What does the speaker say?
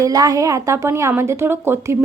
आहे. आता आपण यामध्ये थोडं कोथिंबीर.